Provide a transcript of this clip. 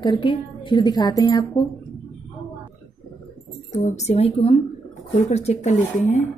करके फिर दिखाते हैं आपको। तो अब सेवई को हम खोलकर चेक कर लेते हैं।